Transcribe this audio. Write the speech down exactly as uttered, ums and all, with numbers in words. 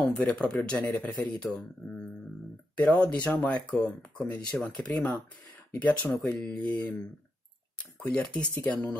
Un vero e proprio genere preferito, mm, però diciamo, ecco, come dicevo anche prima, mi piacciono quegli, quegli artisti che hanno uno